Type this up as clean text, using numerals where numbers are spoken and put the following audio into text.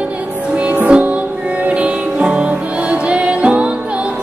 Its sweet song crooning all the day long.